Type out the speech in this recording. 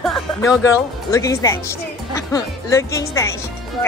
No girl, looking snatched. Looking snatched.